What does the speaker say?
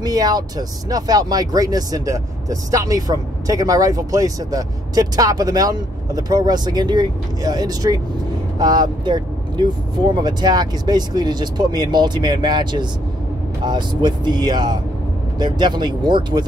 Me out, to snuff out my greatness, and to stop me from taking my rightful place at the tip top of the mountain of the pro wrestling industry. Their new form of attack is basically to just put me in multi-man matches with the... They've definitely worked with